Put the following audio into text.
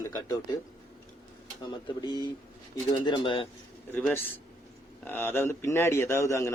இந்த cut out. மற்றபடி இது வந்து நம்ம ரிவர்ஸ், அதாவது வந்து பின்னாடி ஏதாவது அங்கே.